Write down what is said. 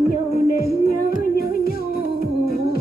Nhau nên nhớ nhớ nhau.